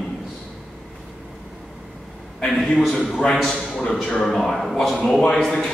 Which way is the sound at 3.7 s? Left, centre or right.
Left.